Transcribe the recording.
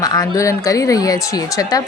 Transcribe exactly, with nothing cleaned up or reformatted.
આંદોલન કરી રહ્યા છીએ, છતાં.